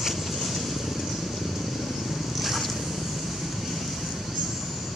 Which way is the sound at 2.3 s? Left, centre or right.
Centre.